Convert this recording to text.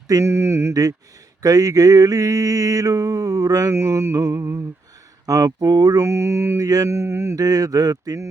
കൈകളിലുറങ്ങുന്നു. അപ്പോഴും എന്റെ.